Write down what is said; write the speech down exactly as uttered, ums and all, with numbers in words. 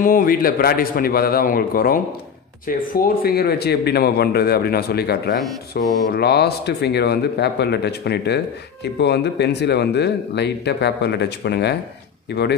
திரும்பவும் வீட்டில் ப்ராக்டிஸ் பண்ணி பார்த்தா தான் உங்களுக்கு வரும். சரி, ஃபோர் ஃபிங்கர் வச்சு எப்படி நம்ம பண்ணுறது அப்படின்னு நான் சொல்லி காட்டுறேன். ஸோ லாஸ்ட்டு ஃபிங்கரை வந்து பேப்பரில் டச் பண்ணிவிட்டு இப்போ வந்து பென்சிலை வந்து லைட்டாக பேப்பரில் டச் பண்ணுங்கள். இப்போ அப்படியே.